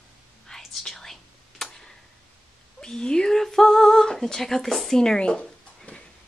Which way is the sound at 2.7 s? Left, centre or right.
Centre.